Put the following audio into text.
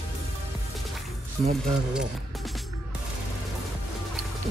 It's not bad at all.